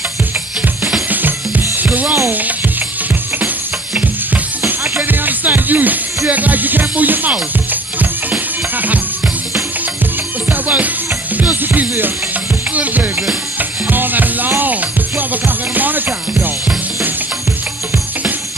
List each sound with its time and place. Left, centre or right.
0.6 s music: centre
1.8 s music: right
4.3 s music: right
10.5 s music: right